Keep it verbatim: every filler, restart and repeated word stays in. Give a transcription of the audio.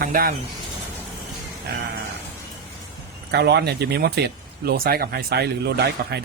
ทางด้าน กาวร้อนเนี่ยจะมี MOSFET low side กับ high side หรือ low drive กับ high.